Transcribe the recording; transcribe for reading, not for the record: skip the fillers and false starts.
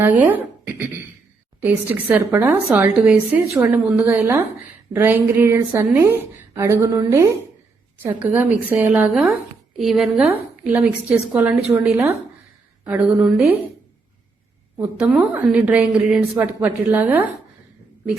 అలాగే టేస్ట్కి సరిపడా సాల్ట్ వేసి చూడండి, ముందుగా ఇలా డ్రై ఇంగ్రీడియంట్స్ అన్నీ అడుగు నుండి చక్కగా మిక్స్ అయ్యేలాగా ఈవెన్గా ఇలా మిక్స్ చేసుకోవాలండి. చూడండి, ఇలా అడుగు నుండి మొత్తము అన్ని డ్రై ఇంగ్రీడియంట్స్ వాటికి పట్టేలాగా మిక్స్.